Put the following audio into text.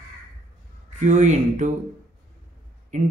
Q into.